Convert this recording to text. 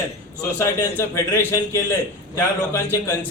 सोसायट्यांचं federation केलंय, त्या लोकांचे.